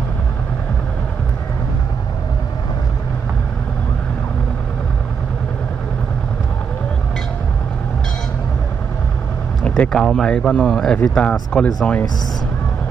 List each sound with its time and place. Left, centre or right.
9.7 s speech: centre